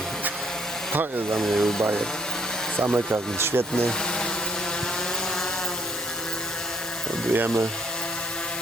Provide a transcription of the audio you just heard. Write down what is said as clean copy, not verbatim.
To jest dla mnie już bajer. Sam ekran świetny. Ładujemy.